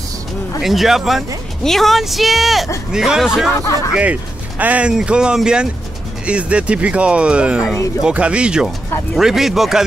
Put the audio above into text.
In Japan? Nihonshu. Nihonshu? Okay. And Colombian is the typical bocadillo. Repeat, bocadillo.